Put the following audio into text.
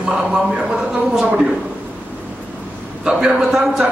Mak ambo ambil, ambo tak tahu rumah siapa dia. Tapi ambo tahu.